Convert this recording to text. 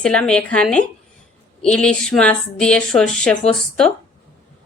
ছিলাম এখানে ইলিশ মাছ দিয়ে সর্ষে পোস্ত।